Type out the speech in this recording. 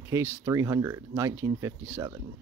Case 300, 1957.